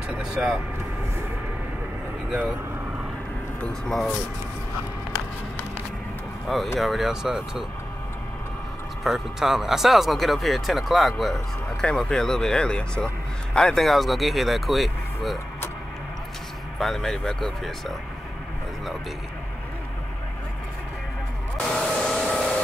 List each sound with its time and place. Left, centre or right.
0.2 s vehicle: centre
6.4 s speech: centre
9.0 s a man's voice: centre
16.7 s speech: centre
21.6 s a sound: centre